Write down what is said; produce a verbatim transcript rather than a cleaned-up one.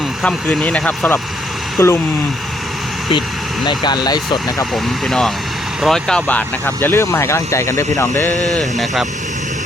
ค่ำคืนนี้นะครับสำหรับกลุ่ม ปิดในการไลฟ์สดนะครับผมพี่น้องร้อยเก้าบาทนะครับ อย่าลืมมาให้กำลังใจกันเด้อพี่น้องเด้อนะครับ